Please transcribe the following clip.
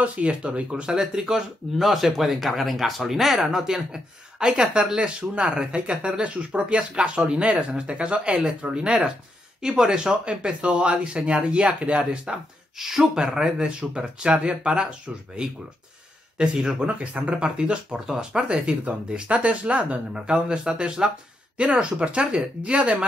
Y estos vehículos eléctricos no se pueden cargar en gasolinera, no tienen. Hay que hacerles una red, hay que hacerles sus propias gasolineras, en este caso electrolineras. Y por eso empezó a diseñar y a crear esta super red de supercharger para sus vehículos. Deciros, bueno, que están repartidos por todas partes, es decir, donde está Tesla, donde el mercado donde está Tesla, tiene los superchargers y además.